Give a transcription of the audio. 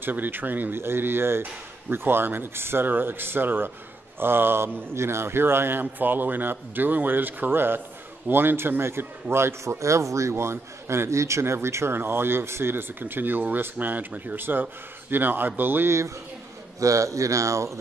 Activity training, the ADA requirement, et cetera, et cetera. You know, here I am following up, doing what is correct, wanting to make it right for everyone, and at each and every turn, all you have seen is a continual risk management here. So, you know, I believe that, you know,